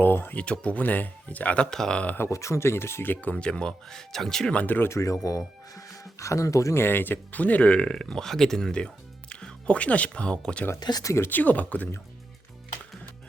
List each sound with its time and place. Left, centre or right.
0.0 s a sound: left
0.4 s speech: centre
1.7 s speech: centre
2.1 s speech: left; by 4.6 s centre
4.6 s speech: left
4.9 s speech: left
6.8 s speech: left
10.8 s speech: left
11.0 s speech: left
11.3 s speech: left